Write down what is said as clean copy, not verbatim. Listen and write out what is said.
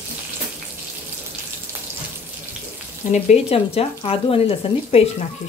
અને 2 ચમચા આદુ અને લસણની પેસ્ટ નાખીશ.